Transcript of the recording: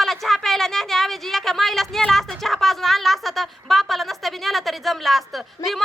चहा प्यायला नेण्याऐवजी एका माईलाच नेला असतं, चहा पाजून आणला असता तर बापाला नसतं बी नेला तरी जमलं असतं. ती.